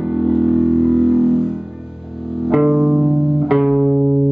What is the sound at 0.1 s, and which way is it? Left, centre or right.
Music, centre.